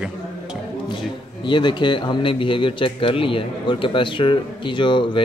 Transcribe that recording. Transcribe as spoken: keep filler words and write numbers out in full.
जी। ये देखें, हमने बिहेवियर चेक कर लिया है और कैपेसिटर की जो।